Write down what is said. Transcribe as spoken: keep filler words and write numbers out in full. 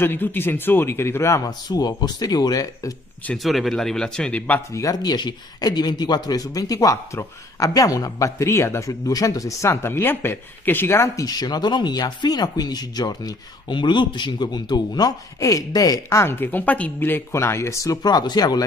Di tutti i sensori che ritroviamo al suo posteriore, eh, sensore per la rivelazione dei battiti cardiaci è di ventiquattro ore su ventiquattro. Abbiamo una batteria da duecentosessanta milliampere che ci garantisce un'autonomia fino a quindici giorni, un Bluetooth cinque punto uno ed è anche compatibile con iOS. L'ho provato sia con